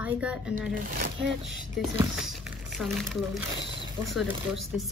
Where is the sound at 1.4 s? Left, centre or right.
Centre.